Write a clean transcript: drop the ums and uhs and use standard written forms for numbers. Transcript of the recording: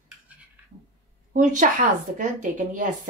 Hûn çi hez dikin têkin ya.